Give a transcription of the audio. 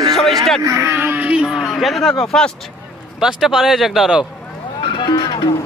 সবাই স্টার্ট, যেতে থাকো। ফার্স্ট বাসটা পার হয়ে যাক, দাঁড়াও।